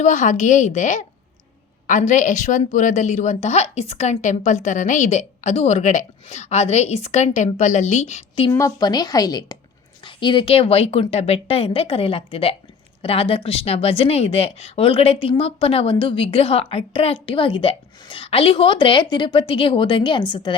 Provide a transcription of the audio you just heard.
ಹಾಗೆಯೇ ಇದೆ. ಅಂದರೆ ಯಶವಂತಪುರದಲ್ಲಿರುವಂತಹ ಇಸ್ಕಾನ್ ಟೆಂಪಲ್ ಥರನೇ ಇದೆ ಅದು ಹೊರಗಡೆ. ಆದರೆ ಇಸ್ಕಾನ್ ಟೆಂಪಲಲ್ಲಿ ತಿಮ್ಮಪ್ಪನೇ ಹೈಲೈಟ್. ಇದಕ್ಕೆ ವೈಕುಂಠ ಬೆಟ್ಟ ಎಂದೇ ಕರೆಯಲಾಗ್ತಿದೆ. ರಾಧಾಕೃಷ್ಣ ಭಜನೆ ಇದೆ. ಒಳಗಡೆ ತಿಮ್ಮಪ್ಪನ ಒಂದು ವಿಗ್ರಹ ಅಟ್ರಾಕ್ಟಿವ್ ಆಗಿದೆ. ಅಲ್ಲಿ ಹೋದರೆ ತಿರುಪತಿಗೆ ಹೋದಂಗೆ ಅನಿಸುತ್ತದೆ.